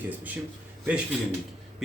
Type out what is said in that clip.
Kesmişim. 5 milimlik.